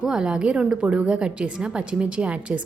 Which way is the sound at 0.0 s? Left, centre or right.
Centre.